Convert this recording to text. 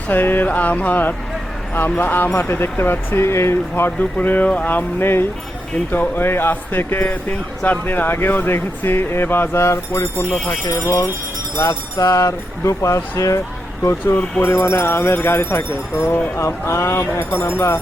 রাজশাহীর আমহাট, আমরা আমহাটে দেখতে পাচ্ছি এই ভর দুপুরেও আম নেই, কিন্তু ওই আজ থেকে 3-4 দিন আগেও দেখেছি এ বাজার পরিপূর্ণ থাকে এবং রাস্তার দুপাশে প্রচুর পরিমাণে আমের গাড়ি থাকে। তো আম এখন আমরা